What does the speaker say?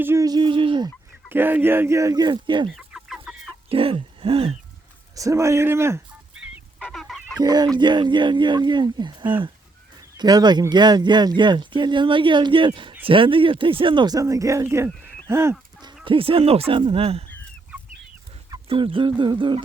Gel gel gel gel gel. Gel. Ha. Isırma yerime. Gel gel gel gel gel. Ha. Gel bakayım, gel gel gel. Gel yanıma gel gel. Sen de gel. Tek sen 90'ın gel gel. Ha. Tek sen 90'ın ha. Dur dur dur dur.